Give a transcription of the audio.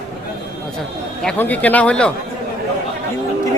আচ্ছা, এখন কি কেনা হইলো?